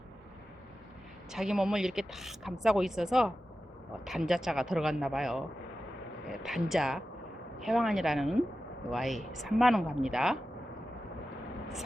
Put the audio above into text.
자기 몸을 이렇게 다 감싸고 있어서 단자자가 들어갔나 봐요. 예, 단자 해왕안이라는 이 아이 3만원 갑니다.